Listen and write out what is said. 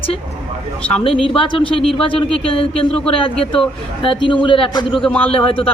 সামনে নির্বাচন, সেই নির্বাচনকে কেন্দ্র করে আজকে তো তৃণমূলের একটা দুটোকে মারলে হয়তো তারা।